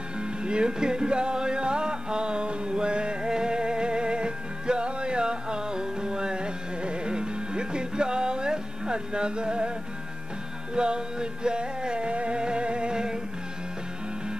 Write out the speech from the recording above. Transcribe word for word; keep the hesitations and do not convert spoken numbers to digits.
You can go your own way, go your own way. You can call it another lonely day.